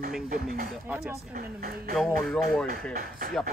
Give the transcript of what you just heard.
Mingle mingle. Ate ase. Don't worry, don't worry. Hwɛ. See.